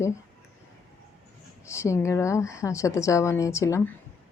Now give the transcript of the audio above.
সিঙ্গারা আর সাথে চা বানিয়েছিলাম।